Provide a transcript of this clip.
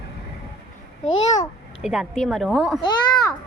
இது அத்தி மரம்.